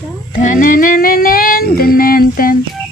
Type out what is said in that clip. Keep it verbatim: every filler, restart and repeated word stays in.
Tanananan, tanan, tan.